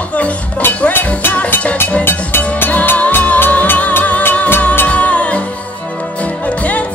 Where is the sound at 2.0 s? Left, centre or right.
Left.